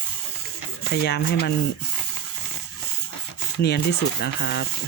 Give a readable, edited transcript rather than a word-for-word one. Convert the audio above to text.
พยายามให้มัน เนียนที่สุดนะครับ